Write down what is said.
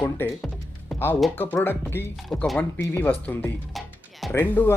కొంటే ఆ ఒక్క ప్రోడక్ట్కి ఒక 1 PV వస్తుంది. రెండు.